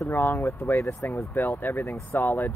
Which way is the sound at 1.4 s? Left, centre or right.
Left.